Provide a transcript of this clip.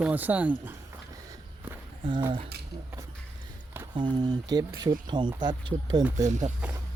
ก่อสร้าง ห้องเก็บชุดห้องตัดชุดเพิ่มเติมครับ